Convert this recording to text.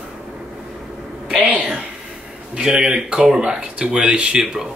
Bam! You got to get a cover back to where they shit, bro.